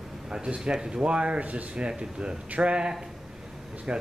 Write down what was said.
I disconnected the wires, disconnected the track. Just got